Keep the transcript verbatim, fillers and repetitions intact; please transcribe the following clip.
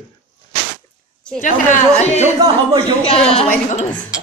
Cheers. Everyone's waiting on us.